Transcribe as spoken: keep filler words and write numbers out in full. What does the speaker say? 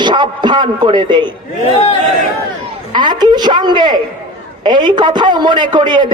সাবধান করে দেই। একই সঙ্গে এই কথাও মনে করিয়ে।